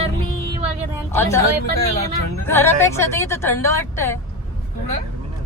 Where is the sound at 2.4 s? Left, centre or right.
Centre.